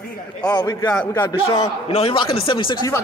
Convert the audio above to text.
Oh, we got Deshaun. You know, he rocking the 76. He rocking.